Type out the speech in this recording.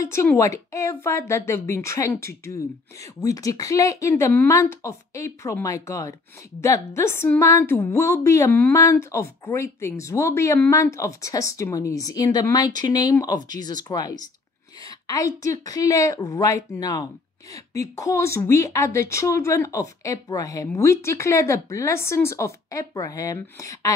Whatever that they've been trying to do. We declare in the month of April, my God, that this month will be a month of great things, will be a month of testimonies in the mighty name of Jesus Christ. I declare right now, because we are the children of Abraham, we declare the blessings of Abraham are